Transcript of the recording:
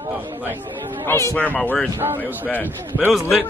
Like, I was slurring my words, bro. Like, it was bad. But it was lit.